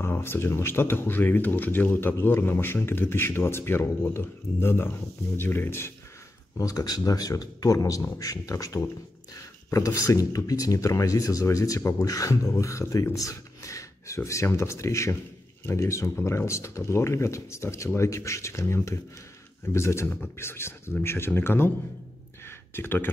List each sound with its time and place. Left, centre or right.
0.0 s speech: left
6.5 s speech: left
22.8 s speech: left